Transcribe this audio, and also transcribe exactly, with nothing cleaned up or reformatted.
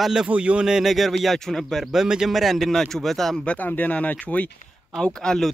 ባለፈው የሆነ ነገር ብያችሁ ነበር። በመጀመሪያ እንድናችሁ በጣም በጣም ደህና ናችሁ ወይ? አውቃለሁ።